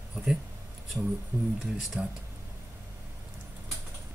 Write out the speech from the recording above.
Okay, so we will restart.